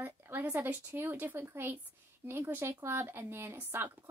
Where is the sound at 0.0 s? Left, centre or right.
Right.